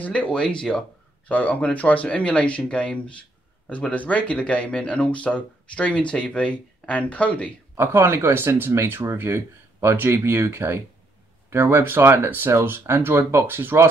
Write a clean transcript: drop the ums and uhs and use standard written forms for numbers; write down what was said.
It's a little easier, so I'm going to try some emulation games as well as regular gaming and also streaming TV and Kodi. I kindly got it sent to me to review by GBUK. They're a website that sells Android boxes,